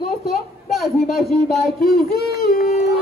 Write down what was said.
Gostou das rimas de Mikezinho?